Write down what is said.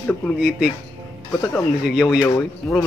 Itlog kunog itik. Pataka mo ni siya yaw-yaw eh. Mura.